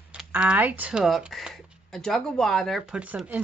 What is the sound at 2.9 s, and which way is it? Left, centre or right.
Speech, right.